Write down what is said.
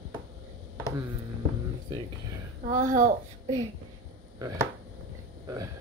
Let me think. I'll help.